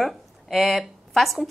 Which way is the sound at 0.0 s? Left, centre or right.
Centre.